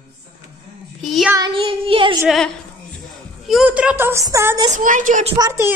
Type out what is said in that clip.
Ja nie wierzę. Jutro to wstanę, słuchajcie, o 4.